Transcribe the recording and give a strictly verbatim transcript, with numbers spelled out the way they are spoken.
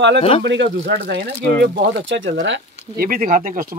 अलग कंपनी का दूसरा डिजाइन है कि ये बहुत अच्छा चल रहा है, ये भी दिखाते हैं कस्टमर।